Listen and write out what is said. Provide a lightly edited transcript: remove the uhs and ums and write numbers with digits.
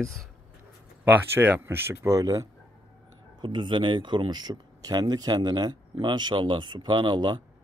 Biz bahçe yapmıştık böyle. Bu düzeneyi kurmuştuk. Kendi kendine maşallah, subhanallah.